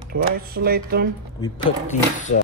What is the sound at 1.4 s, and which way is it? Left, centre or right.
Speech, centre.